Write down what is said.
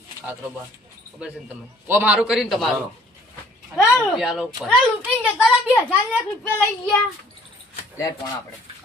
કાતરો બા ખબર છે ને તમે કોમ હારું કરીને તમારું રૂપિયા લો ઉપર. અરે લૂંટીને જતા રહ્યા, 2000 ને એક રૂપિયા લઈ ગયા. લે કોણ આપણે.